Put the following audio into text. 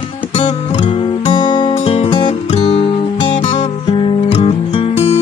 (no speech)